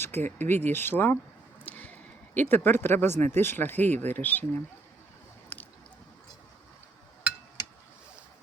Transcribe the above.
Відійшла. І тепер треба знайти шляхи і вирішення.